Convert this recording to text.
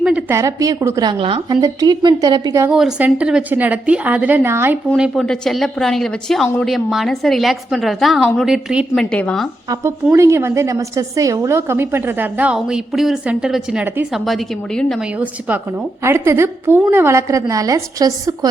தெரப்பியே கொடுக்குறாங்களாம். அந்த ட்ரீட்மெண்ட் தெரப்பிக்காக ஒரு சென்டர் வச்சு நடத்தி அதுல நாய், பூனை போன்ற செல்ல பிராணிகளை வச்சு அவங்களுடைய மனசை ரிலாக்ஸ் பண்றது தான் அவங்களுடைய ட்ரீட்மெண்ட்டேவாம். அப்போ பூனைங்க வந்து நம்ம ஸ்ட்ரெஸ்ஸை எவ்வளோ கம்மி பண்றதா இருந்தா அவங்க இப்படி ஒரு சென்டர் வச்சு நடத்தி சம்பாதிக்க முடியும்னு நம்ம யோசிச்சு பார்க்கணும். அடுத்தது பூனை வளர்க்கறதுனால ஸ்ட்ரெஸ்.